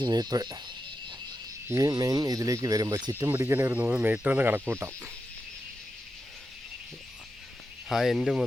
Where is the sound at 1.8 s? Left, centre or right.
Right.